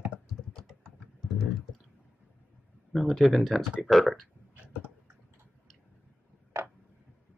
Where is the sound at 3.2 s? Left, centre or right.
Centre.